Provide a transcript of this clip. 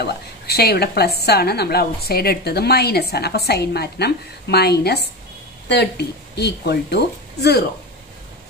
പക്ഷേ ഇവിടെ പ്ലസ് ആണ്, നമ്മൾ ഔട്ട് സൈഡ് എടുത്തത് മൈനസ് ആണ്. അപ്പൊ സൈൻ മാറ്റണം. -13 equal to 0.